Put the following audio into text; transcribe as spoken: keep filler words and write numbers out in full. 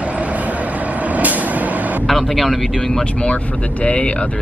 I don't think I'm gonna be doing much more for the day other